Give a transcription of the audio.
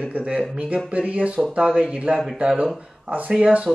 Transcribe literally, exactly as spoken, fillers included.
இருக்குது. மிகப்பெரிய சொத்தாக இல்லாவிட்டாலும் அசையா சொத்து.